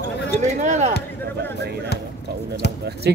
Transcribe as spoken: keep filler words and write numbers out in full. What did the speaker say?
Delay na yan ah. Baba, mahina, no? Pauna lang pa.